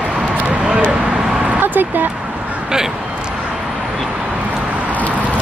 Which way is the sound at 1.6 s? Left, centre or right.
Right.